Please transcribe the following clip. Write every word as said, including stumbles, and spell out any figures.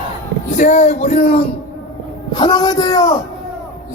이제 우리는 하나가 되어.